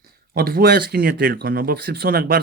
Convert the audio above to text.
Od WS-ki nie tylko, no bo w Simpsonach bardzo